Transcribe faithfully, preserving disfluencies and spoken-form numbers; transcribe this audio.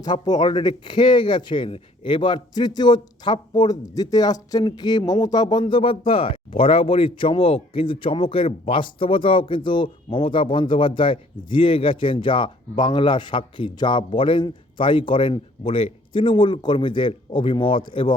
থাপ্পড় অলরেডি খেয়ে গেছেন, এবার তৃতীয় থাপ্পড় দিতে আসছেন কি মমতা বন্দ্যোপাধ্যায়? বরাবরই চমক, কিন্তু চমকের বাস্তবতাও কিন্তু মমতা বন্দ্যোপাধ্যায় দিয়ে গেছেন, যা বাংলা সাক্ষী, যা বলেন তাই করেন বলে তৃণমূল কর্মীদের অভিমত। এবং